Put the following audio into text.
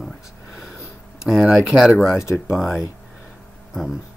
And I categorized it by